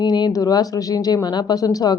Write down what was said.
दुर्वास ऋषींचे मनापासून स्वागत.